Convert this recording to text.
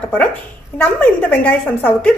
போகிறோம். நம்ம இந்த வெங்காய சம்சாவுக்கு.